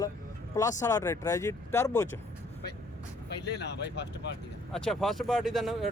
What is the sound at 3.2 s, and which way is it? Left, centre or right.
Speech, left.